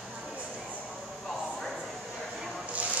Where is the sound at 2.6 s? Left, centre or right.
Right.